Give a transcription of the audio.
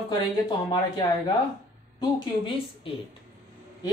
करेंगे तो हमारा क्या आएगा, 2 cube is 8।